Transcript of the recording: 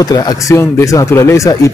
Otra acción de esa naturaleza y.